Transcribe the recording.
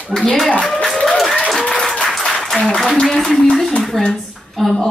Yeah! Well, he asked his musician friends.